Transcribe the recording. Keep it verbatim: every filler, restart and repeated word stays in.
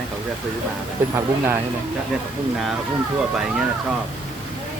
เขาจะซื้อมา เป็นผักบุ้งนาใช่ไหม เนี่ยผักบุ้งนาผักบุ้งทั่วไปเงี้ยชอบ